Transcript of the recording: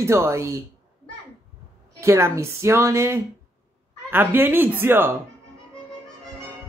Che la missione abbia inizio!